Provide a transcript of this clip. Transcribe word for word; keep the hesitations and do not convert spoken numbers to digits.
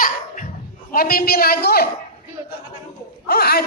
Mau pimpin lagu? Oh, ada.